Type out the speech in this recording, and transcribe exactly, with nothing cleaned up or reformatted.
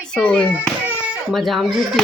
So మా జామ చెట్టు.